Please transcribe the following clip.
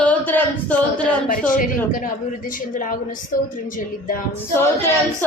స్తోత్రం, స్తోత్రం, స్తోత్రం. పరిచర్య ఇంకను అభివృద్ధి చెందులాగున స్తోత్రం చెల్లిద్దాం. స్తోత్రం.